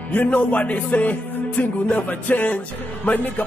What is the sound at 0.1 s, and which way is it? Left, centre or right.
Speech, left.